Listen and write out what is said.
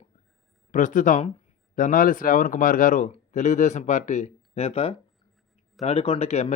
ప్రస్తుతం తెనాలి శ్రావణ్ కుమార్ గారు తెలుగుదేశం పార్టీ నేత, తాడికొండకి.